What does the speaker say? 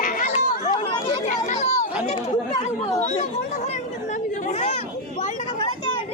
বলটাকে।